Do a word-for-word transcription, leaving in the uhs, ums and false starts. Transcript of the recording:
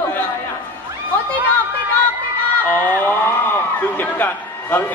โอ้ติดออกติดออกติดออก อ๋อ คือเข็มกัด ครับ